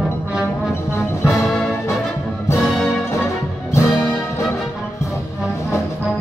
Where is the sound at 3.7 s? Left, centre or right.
Left.